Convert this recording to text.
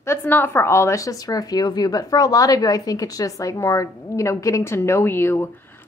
That's not for all, that's just for a few of you. But for a lot of you, I think it's just like more, you know, getting to know you.